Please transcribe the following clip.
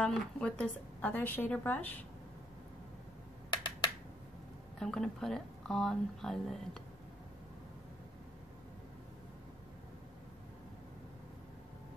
With this other shader brush, I'm gonna put it on my lid.